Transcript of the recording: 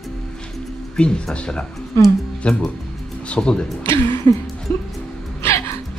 ピンに刺したら、全部外出るわ。